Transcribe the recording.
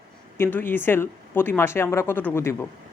কিন্তু ই-সেল প্রতি মাসে আমরা কতটুকু দিব?